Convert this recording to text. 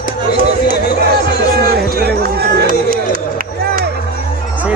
খুব সুন্দর হেড করে গোল দিতে পারলেন। সেই।